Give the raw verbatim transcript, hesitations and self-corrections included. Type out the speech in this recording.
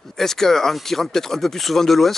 Est-ce qu'en tirant peut-être un peu plus souvent de loin,